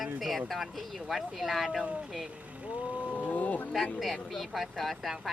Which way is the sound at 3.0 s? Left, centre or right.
Left.